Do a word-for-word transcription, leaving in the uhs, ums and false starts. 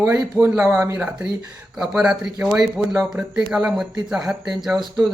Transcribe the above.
केव्हाही फोन लावा, आम्ही रात्री अपरात्री केव्हाही फोन लावा, प्रत्येकाला मदतीचा हात त्यांच्या असतो.